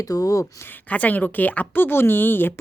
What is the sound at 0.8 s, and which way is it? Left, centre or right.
Speech, centre.